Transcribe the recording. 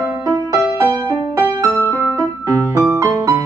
(no speech)